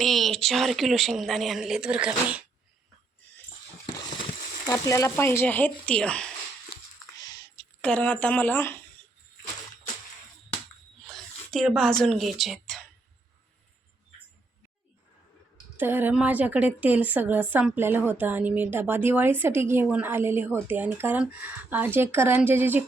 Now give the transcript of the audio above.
मी 4 kilo शेंगदाणे आणलेत बरं का मी. आपल्याला पाहिजे आहेत तीळ, कारण आता मला तीळ भाजून घ्यायचे आहेत. तर माझ्याकडे तेल सगळं संपलेलं होतं आणि मी डबा दिवाळीसाठी घेऊन आलेले होते आणि कारण जे करंजाचे जे.